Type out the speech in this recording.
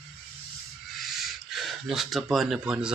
नुसतं पाणी पाणी.